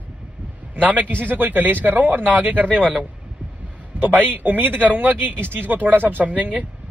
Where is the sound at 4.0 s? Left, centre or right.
Right.